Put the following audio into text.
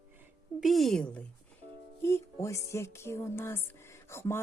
Білий. І ось які у нас хмари.